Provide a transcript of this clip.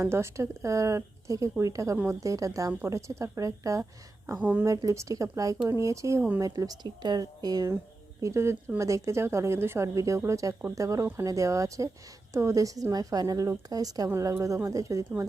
10 টাকা থেকে 20 টাকার মধ্যে এটার দাম পড়েছে। তারপরে একটা homemade lipstick apply করে নিয়েছি। হোমমেড লিপস্টিকটার ভিডিও যদি তোমরা দেখতে চাও, তাহলে কিন্তু শর্ট ভিডিওগুলো চেক করতে পারো, ওখানে দেওয়া আছে। তো this is my final look, guys. কেমন লাগলো তোমাদের? যদি তোমাদের